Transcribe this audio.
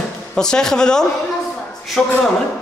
Wat zeggen we dan? Shukran, hè?